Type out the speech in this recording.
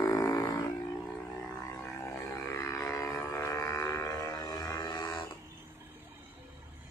(no speech)